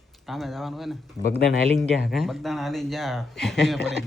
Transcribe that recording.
કામે જવાનું હોય ને. બગદાણ હાલીને ગયા કા? બગદાણા હાલીને જા, ધીમે પડી.